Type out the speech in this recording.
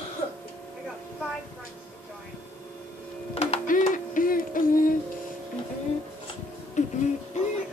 I got 5 friends to join.